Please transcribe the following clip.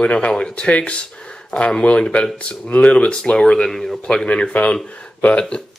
Know how long it takes. I'm willing to bet it's a little bit slower than, you know, plugging in your phone, but